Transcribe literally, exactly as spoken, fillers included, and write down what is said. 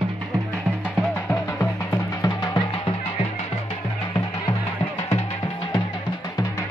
(no speech)